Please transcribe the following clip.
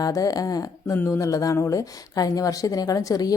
നിന്നു എന്നുള്ളതാണ് ഓള്. കഴിഞ്ഞ വർഷം ഇതിനേക്കാളും ചെറിയ